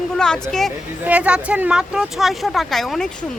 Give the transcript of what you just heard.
গুলো আজকে পেয়ে যাচ্ছেন মাত্র 600 টাকায়, অনেক সুন্দর।